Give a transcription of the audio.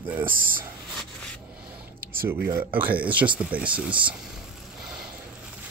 This. See what we got. Okay, it's just the bases.